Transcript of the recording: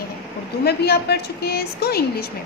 उर्दू में भी आप पढ़ चुके हैं इसको, इंग्लिश में।